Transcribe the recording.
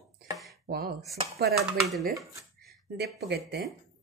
Wow, super ಆದ್ ಬೈದುಂಡು. ದೆಪ್ಪುಗತ್ತೆ.